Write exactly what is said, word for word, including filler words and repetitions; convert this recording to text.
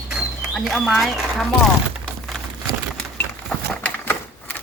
อันนี้เอาไม้ค้ำออก